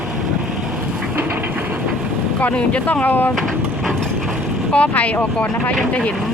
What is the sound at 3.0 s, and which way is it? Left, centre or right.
Speech, left.